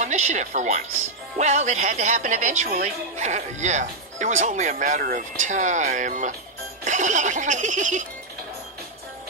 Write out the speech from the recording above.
Initiative for once. Well, it had to happen eventually. Yeah, it was only a matter of time.